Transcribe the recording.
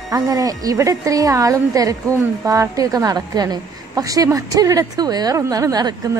അങ്ങനെ ഇവിടെ ഇത്രയും ആളും തിരക്കും പാർട്ടിയൊക്കെ നടക്കുകയാണ്. പക്ഷേ മറ്റൊരിടത്ത് വേറൊന്നാണ് നടക്കുന്നത്.